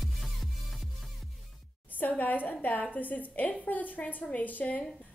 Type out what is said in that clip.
So guys, I'm back. This is it for the transformation.